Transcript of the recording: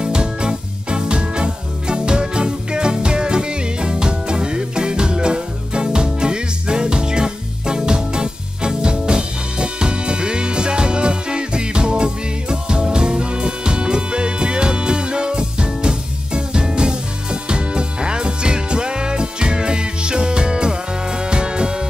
But you can tell me if in love is that you. Things are not easy for me, but baby, you have to know I'm still trying to reach so high.